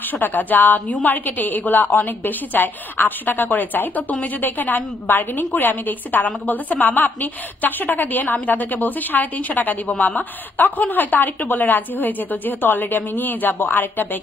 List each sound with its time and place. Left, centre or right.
0.0 s a woman's voice: left